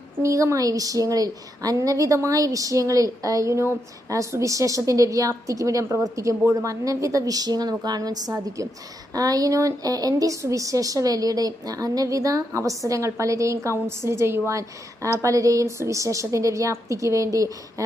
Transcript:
ആത്മീകമായ വിഷയങ്ങളിൽ, അനവിധമായ വിഷയങ്ങളിൽ, സുവിശേഷത്തിന്റെ വ്യാപ്തിക്ക് വേണ്ടി പ്രവർത്തിക്കുമ്പോഴും അനവിധ വിഷയങ്ങൾ നമുക്ക് കാണുവാൻ സാധിക്കും. എന്റെ സുവിശേഷ വേലയുടെ അനവിധ അവസരങ്ങൾ പലരെയും കൗൺസിൽ ചെയ്യുവാൻ, പലരെയും സുവിശേഷത്തിന്റെ വ്യാപ്തിക്ക് വേണ്ടി.